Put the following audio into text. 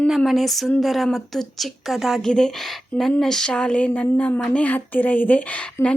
ನನ್ನ ಮನೆ ಸುಂದರ ಮತ್ತು ಚಿಕ್ಕದಾಗಿದೆ. ನನ್ನ ಶಾಲೆ ನನ್ನ ಮನೆ ಹತ್ತಿರ ಇದೆ.